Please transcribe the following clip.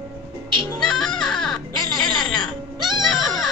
No! No, no, no, no.